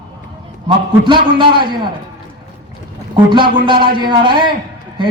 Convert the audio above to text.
मग कुठला गुंडाराज येणार आहे? कुठला गुंडाराज येणार आहे? हे.